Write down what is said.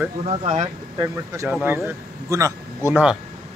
गुना का है, 10 मिनट का क्या नाम है? गुना। गुना।